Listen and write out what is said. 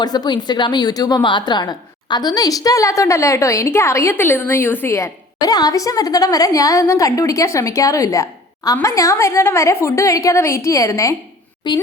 വാട്സപ്പും ഇൻസ്റ്റഗ്രാമും യൂട്യൂബും മാത്രമാണ്. അതൊന്നും ഇഷ്ടമല്ലാത്തോണ്ടല്ല കേട്ടോ, എനിക്ക് അറിയത്തില്ല ഇതൊന്നും യൂസ് ചെയ്യാൻ. ഒരാവശ്യം വരുന്നിടം വരെ ഞാനൊന്നും കണ്ടുപിടിക്കാൻ ശ്രമിക്കാറുമില്ല. അമ്മ ഞാൻ വരുന്നിടം വരെ ഫുഡ് കഴിക്കാതെ വെയിറ്റ് ചെയ്യായിരുന്നേ. പിന്നെ.